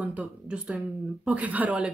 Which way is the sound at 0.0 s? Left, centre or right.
Centre.